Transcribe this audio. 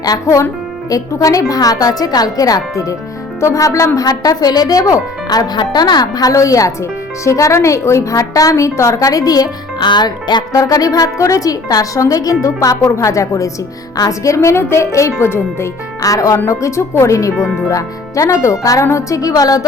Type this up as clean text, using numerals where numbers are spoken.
এখন একটুখানি ভাত আছে কালকে রাত্রিরের, তো ভাবলাম ভাতটা ফেলে দেব, আর ভাতটা না ভালোই আছে, সে কারণে ওই ভাতটা আমি তরকারি দিয়ে আর এক তরকারি ভাত করেছি, তার সঙ্গে কিন্তু পাঁপড় ভাজা করেছি। আজকের মেনুতে এই পর্যন্তই, আর অন্য কিছু করিনি বন্ধুরা, জানো তো। কারণ হচ্ছে কি বলতো,